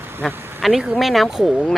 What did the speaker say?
นะ อันนี้คือแม่น้ำโขงนะ